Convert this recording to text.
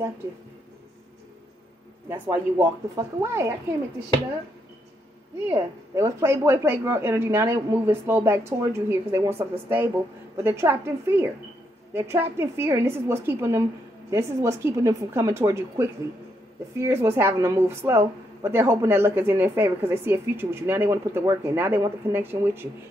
Deceptive. That's why you walk the fuck away. I can't make this shit up. Yeah. They was playboy, playgirl energy. Now they're moving slow back towards you here because they want something stable. But they're trapped in fear. They're trapped in fear, and this is what's keeping them. This is what's keeping them from coming towards you quickly. The fear is what's having them move slow, but they're hoping that luck is in their favor because they see a future with you. Now they want to put the work in. Now they want the connection with you.